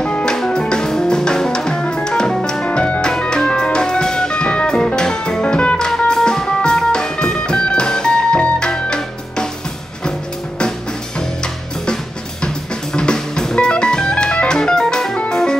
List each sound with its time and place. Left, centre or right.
0.0 s music: centre
2.6 s music: left
11.1 s music: centre